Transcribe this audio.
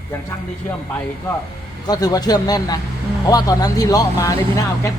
อย่างช่างที่เชื่อมไปก็ถือว่าเชื่อมแน่นนะ เพราะว่าตอนนั้นที่เลาะมาในพี่น้าเอาแก๊ส